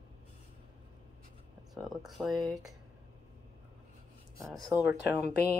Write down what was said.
That's what it looks like. Silver tone band.